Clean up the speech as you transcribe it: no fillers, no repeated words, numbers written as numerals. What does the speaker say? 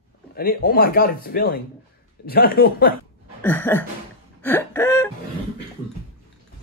Oh my god, it's spilling. Johnny, oh my.